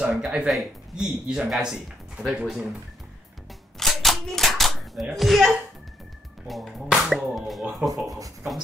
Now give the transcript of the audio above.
上皆非，E 以上皆是。我俾你估先。邊嚟啊！ E 啊！哦，咁。